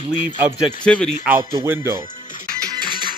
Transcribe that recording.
Leave objectivity out the window.